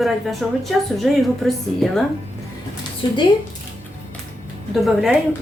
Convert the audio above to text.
Раді вашого часу вже його просіяла. Сюди додаємо.